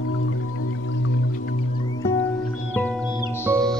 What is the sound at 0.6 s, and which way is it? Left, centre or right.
Music, left.